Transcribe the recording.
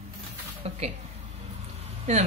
Okay, ഇനി.